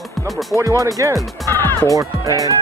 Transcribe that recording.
Number 41 again. 4th and